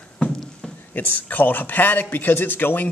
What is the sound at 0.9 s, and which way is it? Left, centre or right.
Speech, left.